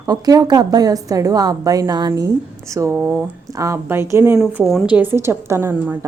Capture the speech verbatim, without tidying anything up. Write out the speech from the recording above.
ఒకే ఒక అబ్బాయి వస్తాడు, ఆ అబ్బాయి నాని. సో ఆ అబ్బాయికే నేను ఫోన్ చేసి చెప్తాను అనమాట.